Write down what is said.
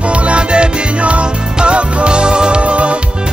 Pula nde binyɔ oko.